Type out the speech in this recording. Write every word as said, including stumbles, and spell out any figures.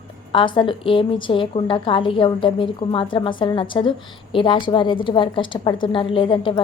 అసలు ఏమీ చేయకుండా ఖాళీగా ఉంటే మీకు మాత్రం అసలు నచ్చదు. ఈ రాశి వారు ఎదుటివారు కష్టపడుతున్నారు లేదంటే.